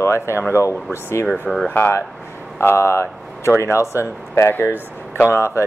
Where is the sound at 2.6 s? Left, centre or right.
Left.